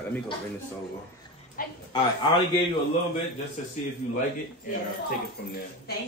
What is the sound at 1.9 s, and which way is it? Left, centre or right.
Speech, centre.